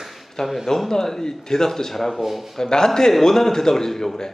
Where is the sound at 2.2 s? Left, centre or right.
Centre.